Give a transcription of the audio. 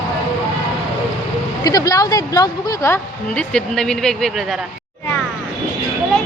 तिथं ब्लाऊज आहेत, ब्लाऊज बघूया का? दिसते नवीन वेगवेगळे जरा.